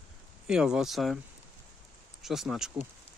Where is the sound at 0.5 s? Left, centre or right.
Centre.